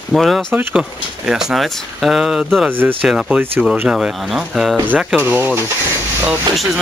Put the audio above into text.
Môžem na slovíčko? Jasná vec. Dorazili ste na políciu v Rožňave. Áno. Z jakého dôvodu? Prišli sme